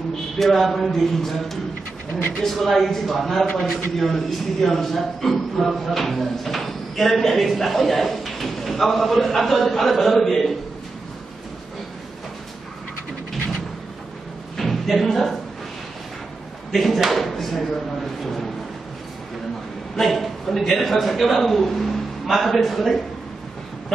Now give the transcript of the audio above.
व्यवहार पनि देखिन्छ हैन। त्यसको लागि चाहिँ घटना र परिस्थिति स्थिति अनुसार फरक फरक हुन जान्छ। यसलाई पनि हामी एकछिन राखौँ है। अब तपाईँले अझ भएर बिहे देख्नुहुन्छ, देखिन्छ नै, अनि धेरै फरक छ। एउटा ऊ माता पनि छ।